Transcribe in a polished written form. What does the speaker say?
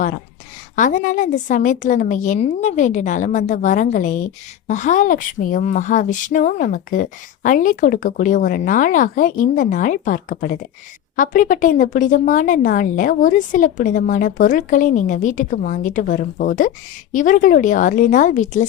வாரம். அதனால் அந்த சமயத்தில் நம்ம என்ன வேண்டினாலும் அந்த வரங்களை மகாலட்சுமியும் மகாவிஷ்ணுவும் நமக்கு அள்ளி கொடுக்கக்கூடிய ஒரு நாளாக இந்த நாள் பார்க்கப்படுது. அப்படிப்பட்ட இந்த புனிதமான நாளில் ஒரு சில புனிதமான பொருட்களை நீங்கள் வீட்டுக்கு வாங்கிட்டு வரும்போது இவர்களுடைய அருளினால் வீட்டில்